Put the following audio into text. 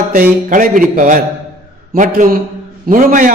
கடைபிடிப்பவர் மற்றும் முழுமையான.